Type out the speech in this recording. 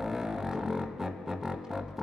(no speech)